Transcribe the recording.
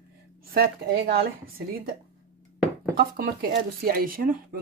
Fatka ayagaa leh saliidda. Qofka markay aada u sii cayishana.